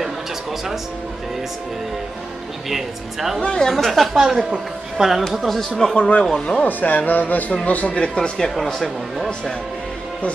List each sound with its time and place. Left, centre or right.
0.0 s music: centre
2.7 s a woman's voice: centre
3.3 s speech: left
3.6 s speech: centre
4.2 s a woman's voice: centre
5.3 s speech: centre
5.9 s speech: left
6.6 s speech: left
8.1 s speech: centre